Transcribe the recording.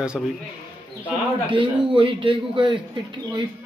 सभी? डेंगू, वही डेंगू का स्पीड वही।